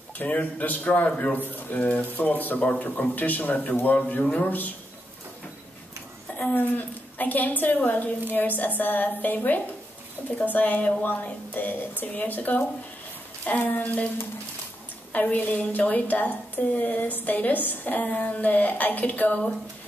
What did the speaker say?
Can you describe your thoughts about your competition at the World Juniors? I came to the World Juniors as a favorite because I won it 2 years ago, and I really enjoyed that status, and I could go.